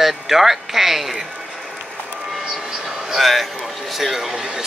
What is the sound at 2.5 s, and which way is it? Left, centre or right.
Speech, centre.